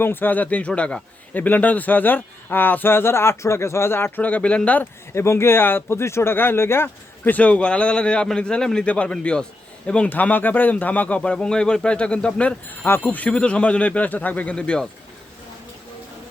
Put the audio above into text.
এবং 6300 টাকা। এই ব্লেন্ডার হচ্ছে 6800 টাকা, 6800 টাকা ব্লেন্ডার এবং কি 2500 টাকা লেগে প্রেসার কুকার। আলাদা আলাদা আপনি নিতে চাইলে আপনি নিতে পারবেন ভিউয়ার্স। এবং ধামাকা প্রাইস, এবং ধামাকা অফার। এবং এবার প্রাইসটা কিন্তু আপনার খুব সীমিত সময়ের জন্য এই প্রাইসটা থাকবে কিন্তু ভিউয়ার্স।